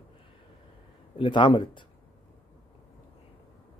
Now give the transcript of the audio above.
اللي اتعملت.